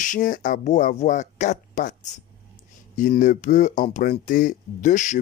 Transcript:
Chien a beau avoir quatre pattes, il ne peut emprunter deux chemins.